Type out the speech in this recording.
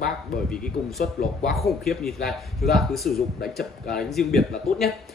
Bác, bởi vì cái công suất nó quá khủng khiếp như thế này, chúng ta cứ sử dụng đánh chập, đánh riêng biệt là tốt nhất.